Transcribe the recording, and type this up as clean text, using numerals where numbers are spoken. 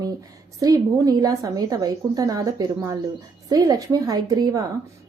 Shri Bhunila Sametha Vaikunthanatha Perumal, Shri Lakshmi Hayagriva.